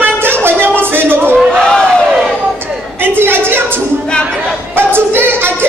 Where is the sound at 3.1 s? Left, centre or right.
Right.